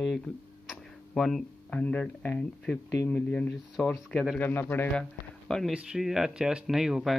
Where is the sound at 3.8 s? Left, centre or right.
Left.